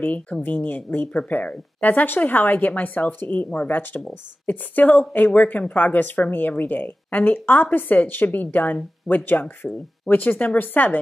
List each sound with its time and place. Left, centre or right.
0.0 s speech: left